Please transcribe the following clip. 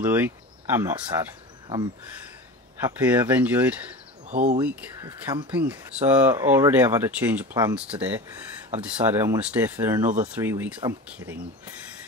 Doing. I'm not sad. I'm happy I've enjoyed a whole week of camping. So already I've had a change of plans today. I've decided I'm going to stay for another 3 weeks. I'm kidding.